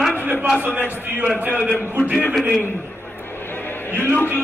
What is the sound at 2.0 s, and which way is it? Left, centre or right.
Speech, right.